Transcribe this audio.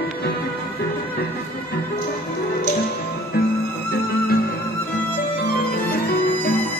(no speech)